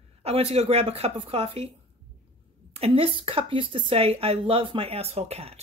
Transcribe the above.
I went to go grab a cup of coffee. And this cup used to say, I love my asshole cat.